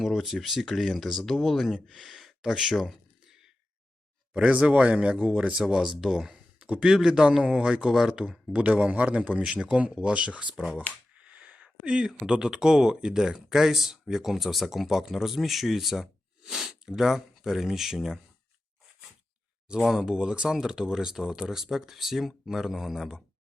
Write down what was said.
Році. Всі клієнти задоволені. Так що призиваємо, як говориться, вас до купівлі даного гайковерту. Буде вам гарним помічником у ваших справах. І додатково йде кейс, в якому це все компактно розміщується для переміщення. З вами був Олександр, товариство «Автореспект». Всім мирного неба.